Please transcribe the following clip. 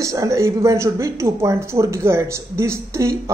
And AP band should be 2.4 GHz. These three